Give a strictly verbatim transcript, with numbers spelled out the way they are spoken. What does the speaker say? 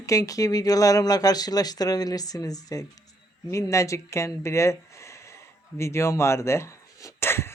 Küçükkenki videolarımla karşılaştırabilirsiniz. Minnacıkken bile videom vardı.